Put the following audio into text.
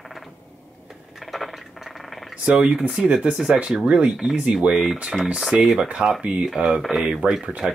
So you can see that this is actually a really easy way to save a copy of a write protect.